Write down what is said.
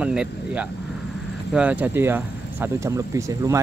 Menit ya. Ya, jadi ya 1 jam lebih sih, lumayan.